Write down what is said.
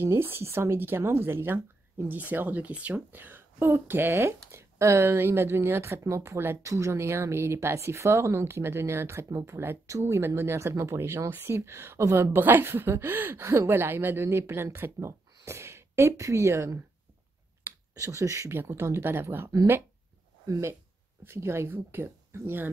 Si sans médicaments, vous allez bien. Il me dit, c'est hors de question. Ok. Il m'a donné un traitement pour la toux, j'en ai un, mais il n'est pas assez fort. Donc, il m'a donné un traitement pour la toux, il m'a donné un traitement pour les gencives. Enfin, bref, voilà, il m'a donné plein de traitements. Et puis, sur ce, je suis bien contente de ne pas l'avoir. Mais, figurez-vous qu'il y a un